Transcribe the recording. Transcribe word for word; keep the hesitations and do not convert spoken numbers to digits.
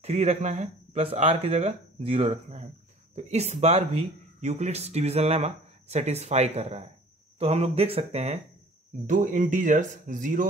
Three रखना है, plus are की जगह जीरो रखना है। तो इस बार भी Euclid's division lemma satisfy कर रहा है। तो हम लोग देख सकते हैं दो इंटीजर्स जीरो।